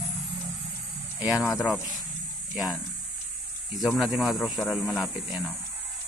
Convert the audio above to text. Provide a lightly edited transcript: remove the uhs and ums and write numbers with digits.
Ayan mga drops. Ayan. I-zoom natin mga drops para lumalapit. Ayan o.